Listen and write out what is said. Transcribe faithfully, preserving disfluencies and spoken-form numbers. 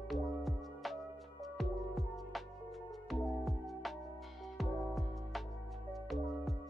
(no speech)